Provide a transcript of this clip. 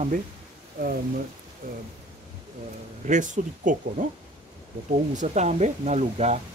Tambe resto di koko, no? Bo por usa tambe na lugá.